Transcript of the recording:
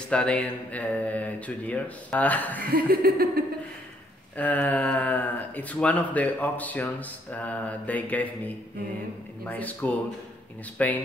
Studying 2 years. It's one of the options they gave me in my school in Spain.